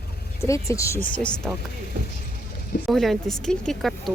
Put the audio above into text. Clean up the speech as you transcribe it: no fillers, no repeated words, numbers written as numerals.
36, ось так. Погляньте, скільки картоплі.